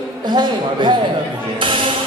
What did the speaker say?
Hey, hey.